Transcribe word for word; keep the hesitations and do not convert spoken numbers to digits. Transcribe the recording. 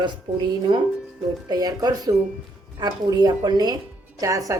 રસપુરીનો લોટ તૈયાર કરશું. આ પૂરી આપણને ચા સાથે.